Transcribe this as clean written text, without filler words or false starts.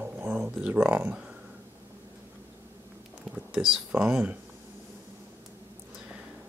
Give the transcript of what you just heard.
The world is wrong with this phone?